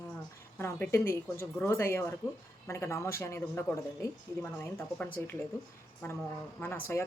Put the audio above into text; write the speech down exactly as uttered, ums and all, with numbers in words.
మనం పెట్టింది కొంచెం గ్రోత్ అయ్యే వరకు మనకి నామోషి అనేది ఉండకూడదండి. ఇది మనం ఏం తప్పు పని చేయట్లేదు. మనము మన స్వయ.